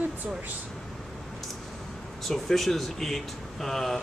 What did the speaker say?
Food source? So fishes eat